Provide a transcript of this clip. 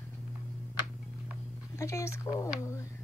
Another day of school.